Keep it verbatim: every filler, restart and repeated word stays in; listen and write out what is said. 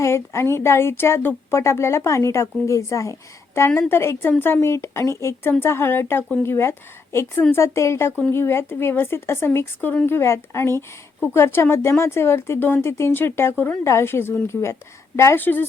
आहेत आणि डाळीच्या दुप्पट आपल्याला पाणी टाकून घ्यायचं आहे. त्यानंतर एक चमचा मीठ आणि एक चमचा हळद टाकून घेऊयात, एक चमचा तेल टाकून घेऊयात. व्यवस्थित असं मिक्स करून घेऊयात आणि कुकरच्या मध्यम आचेवरती दोन ते तीन शिट्ट्या करून डाळ शिजवून घेऊयात. डाळ शिजू.